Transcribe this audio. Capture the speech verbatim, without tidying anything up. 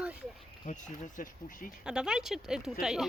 Chodź, się chcesz puścić? A dawajcie y, tutaj.